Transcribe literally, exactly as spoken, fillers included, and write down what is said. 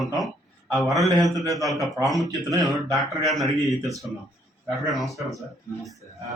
ఉంటాం. ఆ world health day తాలూకా ప్రాముఖ్యతను డాక్టర్ గారిని అడిగి తెలుసుకుందాం. డాక్టర్ గారు, నమస్కారం సార్. నమస్తే.